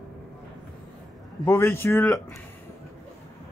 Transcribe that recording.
Beau véhicule.